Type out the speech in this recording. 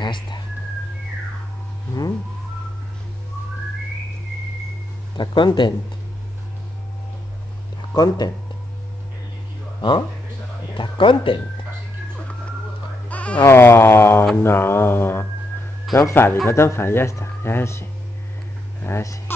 Ja està. Estàs content? Estàs content? No? Estàs content? Oh, no. No t'enfadis, no t'enfadis, ja està, ja sí. Ja sí.